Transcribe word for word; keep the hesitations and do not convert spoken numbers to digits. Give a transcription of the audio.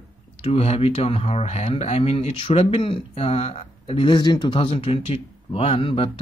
to have it on our hand. I mean, it should have been uh, released in two thousand twenty-one, but